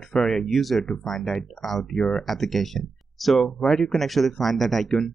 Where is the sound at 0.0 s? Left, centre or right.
Centre.